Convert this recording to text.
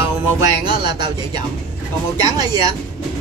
Màu vàng đó là tàu chạy chậm, còn màu trắng là gì anh?